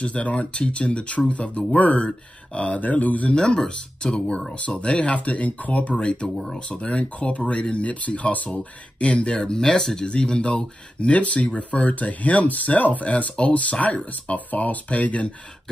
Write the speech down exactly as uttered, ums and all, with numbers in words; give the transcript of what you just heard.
That aren't teaching the truth of the word, uh, they're losing members to the world. So they have to incorporate the world. So they're incorporating Nipsey Hussle in their messages, even though Nipsey referred to himself as Osiris, a false pagan.